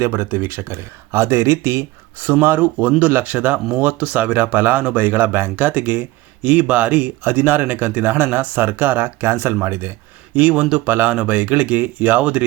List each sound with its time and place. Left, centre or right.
0.0 s speech: right
2.2 s speech: right
10.3 s speech: right